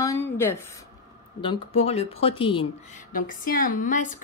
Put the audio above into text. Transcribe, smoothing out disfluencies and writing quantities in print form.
D'œuf. Donc pour le protéine. Donc c'est un masque.